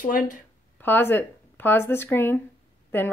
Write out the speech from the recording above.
Pause it. Pause the screen. Then.